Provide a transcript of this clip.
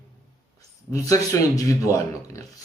Ну, це все індивідуально, звісно.